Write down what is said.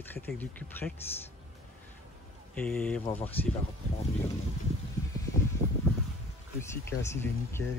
Traité avec du Cuprex et on va voir s'il va reprendre ou non. Le cycas, il est nickel.